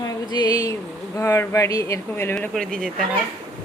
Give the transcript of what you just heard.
বুঝি এই ঘর বাড়ি এরকম এলোমেলো করে দিয়ে যেতে হয়।